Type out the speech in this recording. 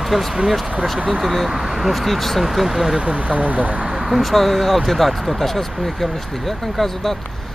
El se primește că președintele nu știe ce se întâmplă în Republica Moldova. Cum și alte date, tot așa spune că el nu știe. Că în cazul dat,